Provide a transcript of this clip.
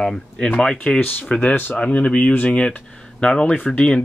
In my case, for this, I'm going to be using it not only for D&D,